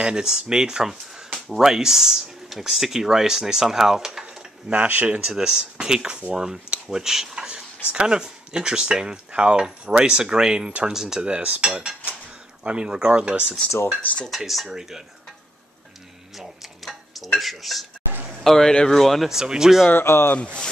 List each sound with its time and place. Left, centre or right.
0.0 s speech: centre
4.6 s cutlery: right
5.2 s speech: centre
11.4 s cutlery: right
12.6 s speech: right
14.3 s speech: centre
14.8 s speech: centre
16.3 s tick-tock: centre
17.4 s speech: centre
18.7 s speech: centre
18.9 s speech: centre
19.2 s speech: centre
19.9 s speech: left
20.3 s speech: left